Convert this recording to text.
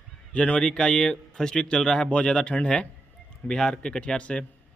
जनवरी का ये first week चल रहा है, बहुत ज़्यादा ठंड है। बिहार के कटिहार से।